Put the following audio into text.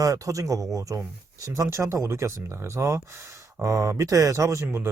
터진 거 보고 좀 심상치 않다고 느꼈습니다. 그래서 밑에 잡으신 분들.